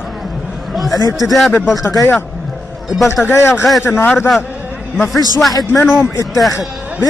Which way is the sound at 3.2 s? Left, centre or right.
Left.